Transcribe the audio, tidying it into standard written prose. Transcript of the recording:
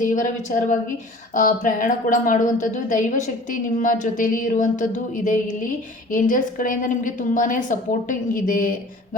ದೇವರ ವಿಚಾರವಾಗಿ ಪ್ರಯಾಣ ಕೂಡ ಮಾಡುವಂಥದ್ದು, ದೈವಶಕ್ತಿ ನಿಮ್ಮ ಜೊತೆಲಿ ಇರುವಂಥದ್ದು ಇದೆ. ಇಲ್ಲಿ ಏಂಜಲ್ಸ್ ಕಡೆಯಿಂದ ನಿಮಗೆ ತುಂಬಾ ಸಪೋರ್ಟಿಂಗ್ ಇದೆ.